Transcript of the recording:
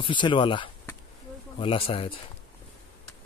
Official वाला होला सायद।